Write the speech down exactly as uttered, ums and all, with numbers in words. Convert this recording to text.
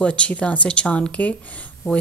अच्छी तरह से छान के वो।